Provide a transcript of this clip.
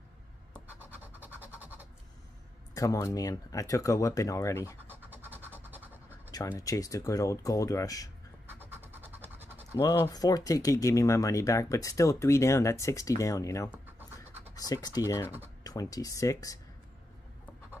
Come on, man. I took a whipping already. Trying to chase the good old gold rush. Well, fourth ticket gave me my money back, but still 3 down. That's 60 down, you know. 60 down. 26.